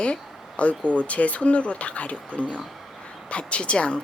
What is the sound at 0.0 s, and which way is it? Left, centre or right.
Speech, left.